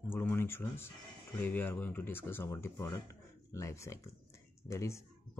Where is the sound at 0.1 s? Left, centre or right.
Centre.